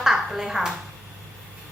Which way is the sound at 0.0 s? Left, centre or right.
Centre.